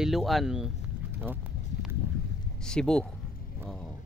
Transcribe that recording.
Liloan, no? Cebu. Oh.